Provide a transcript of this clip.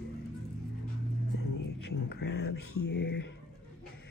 And you can grab here.